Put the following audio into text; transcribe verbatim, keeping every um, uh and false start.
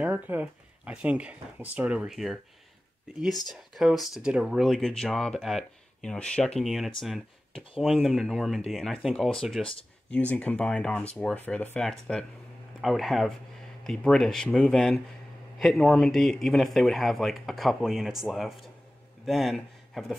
America, I think we'll start over here. The East Coast did a really good job at, you know, shucking units in, deploying them to Normandy, and I think also just using combined arms warfare. The fact that I would have the British move in, hit Normandy, even if they would have like a couple units left, then have the